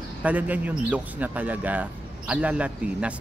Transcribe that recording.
Talagang yung looks niya talaga ala Latinas.